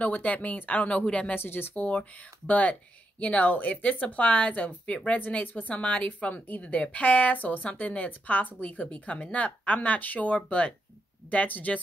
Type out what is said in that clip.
Know what that means. I don't know who that message is for, but you know, if this applies or if it resonates with somebody from either their past or something that's possibly could be coming up, I'm not sure, but that's just